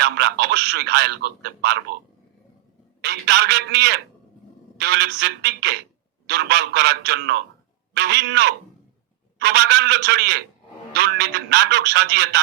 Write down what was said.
আমরা অবশ্যই ঘায়েল করতে পারবো। এই টার্গেট নিয়ে টিউলিপ সিদ্দিককে দুর্বল করার জন্য বিভিন্ন প্রপাগান্ড ছড়িয়ে দুর্নীতির নাটক সাজিয়ে।